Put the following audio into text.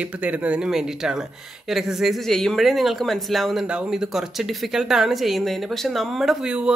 തരുന്നതിനും വേണ്ടിയിട്ടാണ്. ഈ ഒരു എക്സസൈസ് ചെയ്യുമ്പോഴേ നിങ്ങൾക്ക് മനസ്സിലാവുന്നുണ്ടാവും ഇത് കുറച്ച് ഡിഫിക്കൽട്ടാണ് ചെയ്യുന്നതിന്. പക്ഷെ നമ്മുടെ.